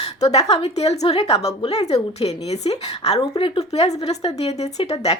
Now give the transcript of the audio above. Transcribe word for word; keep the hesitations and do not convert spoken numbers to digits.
তো দেখো আমি তেল ঝরে কাবাবগুলো এই যে উঠিয়ে নিয়েছি, আর উপরে একটু পেঁয়াজ বেরেস্তা দিয়ে দিয়েছি, এটা।